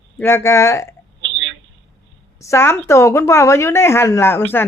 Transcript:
แล้วก็สามตัวคุณพ่อว่าอยู่ในหั้นล่ะว่าซั่น